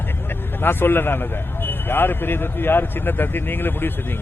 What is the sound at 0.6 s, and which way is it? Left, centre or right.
A man's voice, left.